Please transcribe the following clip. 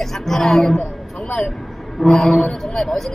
감탄하겠더라고. 정말, 야, 이거는 정말 멋있는.